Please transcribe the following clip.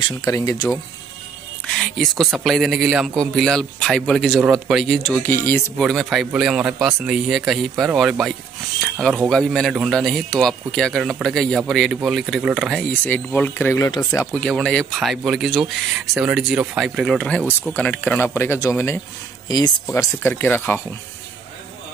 करेंगे। जो इसको सप्लाई देने के लिए हमको फिलहाल 5 वोल्ट की ज़रूरत पड़ेगी, जो कि इस बोर्ड में 5 वोल्ट हमारे पास नहीं है कहीं पर। और भाई अगर होगा भी मैंने ढूंढा नहीं, तो आपको क्या करना पड़ेगा, यहाँ पर 8 वोल्ट एक रेगुलेटर है, इस 8 वोल्ट के रेगुलेटर से आपको क्या करना है, 5 वोल्ट की जो 7805 रेगुलेटर है उसको कनेक्ट करना पड़ेगा, जो मैंने इस प्रकार से करके रखा हूँ।